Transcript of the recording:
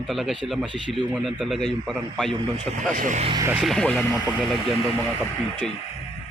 Talaga sila masisilungan lang talaga yung parang payong doon sa taas. Oh. Kasi lang wala namang paglalagyan daw, mga ka-PJ.